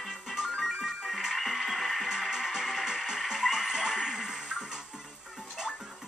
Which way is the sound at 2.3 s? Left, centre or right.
Centre.